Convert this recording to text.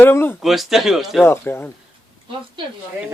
Bunu? Gösteriyor. Yok yani. Gösteriyor.